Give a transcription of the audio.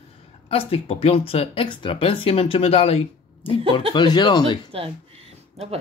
A z tych po piątce ekstra pensję męczymy dalej i portfel zielonych. Tak. No.